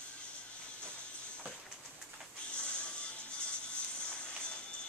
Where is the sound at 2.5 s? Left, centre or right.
Left.